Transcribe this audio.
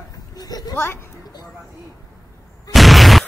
What? We're about to eat.